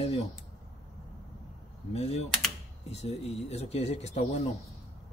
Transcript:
Medio. Medio. Y eso quiere decir que está bueno.